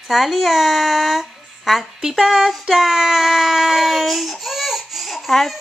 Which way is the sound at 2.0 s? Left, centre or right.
Centre.